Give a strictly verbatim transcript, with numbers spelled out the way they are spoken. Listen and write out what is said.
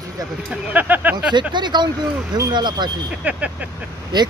मग शेतकरी काऊन घेऊन घेऊन राहिला फाशी? एक.